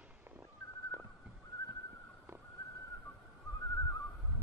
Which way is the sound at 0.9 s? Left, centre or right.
Right.